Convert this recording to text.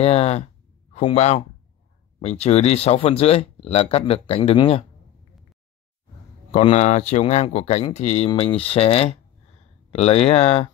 Khung bao mình trừ đi 6,5 phân là cắt được cánh đứng nha. Còn chiều ngang của cánh thì mình sẽ lấy.